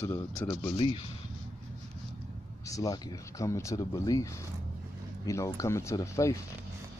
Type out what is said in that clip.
To the belief. Salakia, coming to the belief, you know, coming to the faith.